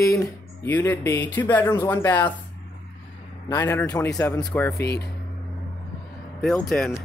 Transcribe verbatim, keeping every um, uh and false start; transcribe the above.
Unit B, two bedrooms, one bath, nine hundred twenty-seven square feet, built in.